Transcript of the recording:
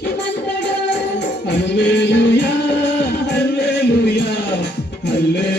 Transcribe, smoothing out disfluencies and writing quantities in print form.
నీతిమంతుడు. హల్లెలూయా, హల్లెలూయా, హల్లెలూయా.